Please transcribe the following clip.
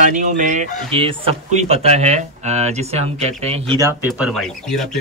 में ये सबको ही पता है, जिसे हम कहते हैं हीरा पेपर वाइट।